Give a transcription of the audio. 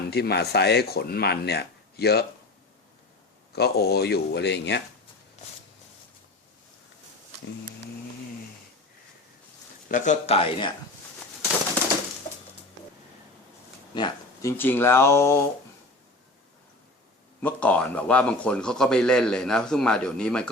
ที่มาไซส์ให้ขนมันเนี่ย เยอะ ก็โออยู่อะไรอย่างเงี้ย แล้วก็ไก่เนี่ย จริงๆแล้ว เมื่อก่อนแบบว่าบางคนเขาก็ไม่เล่นเลยนะ ซึ่งมาเดี๋ยวนี้มัน